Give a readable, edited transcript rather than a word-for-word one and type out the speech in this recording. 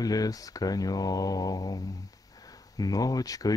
С конем. Ночкой.